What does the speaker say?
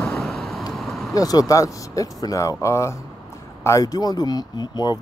Yeah, so that's it for now. I do want to do more of